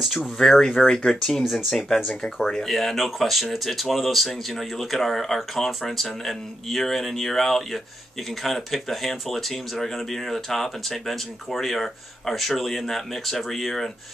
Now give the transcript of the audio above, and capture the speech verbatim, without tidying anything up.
Two very, very good teams in Saint Ben's and Concordia. Yeah, no question. It's it's one of those things, you know, you look at our, our conference and, and year in and year out, you, you can kind of pick the handful of teams that are gonna be near the top, and Saint Ben's and Concordia are, are surely in that mix every year. And,